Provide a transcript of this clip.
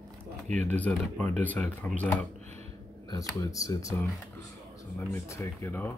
Here, this is the part, this side comes out. That's where it sits on. So let me take it off.